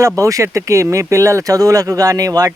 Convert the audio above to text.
భవిష్యత్తుకి, మీ పిల్లల చదువులకు కానీ వాటి.